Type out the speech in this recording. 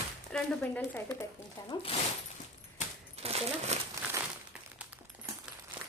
రెండు బిండల్స్ అయితే తెప్పించాను, ఓకేనా?